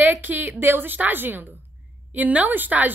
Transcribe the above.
Que Deus está agindo. E não está